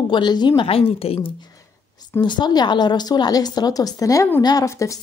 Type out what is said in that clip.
ولا ليه معاني تاني؟ نصلي على الرسول عليه الصلاة والسلام ونعرف تفسير.